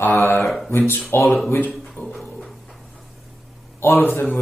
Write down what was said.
Which all of them.